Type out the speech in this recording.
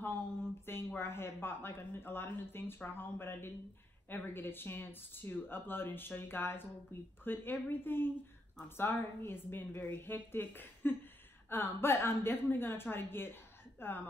Home thing where I had bought like a lot of new things for our home, but I didn't ever get a chance to upload and show you guys where we put everything. I'm sorry, it's been very hectic. But I'm definitely gonna try to get a